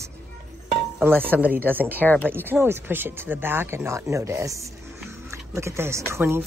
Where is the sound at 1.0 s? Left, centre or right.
Centre.